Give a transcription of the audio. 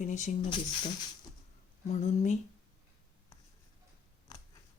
फिनिशिंगनं दिसतं, म्हणून मी.